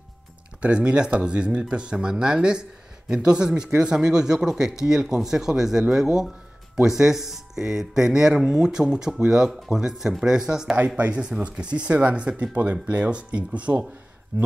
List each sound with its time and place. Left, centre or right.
0.6 s speech: centre